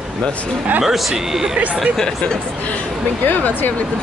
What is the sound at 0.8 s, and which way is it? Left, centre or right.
Speech, centre.